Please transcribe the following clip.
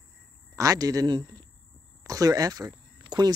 I did it in clear effort. Queen.